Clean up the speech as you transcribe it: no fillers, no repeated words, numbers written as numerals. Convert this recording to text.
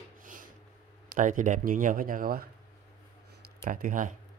Tay thì đẹp như nhau hết nha các bác. Cái thứ hai.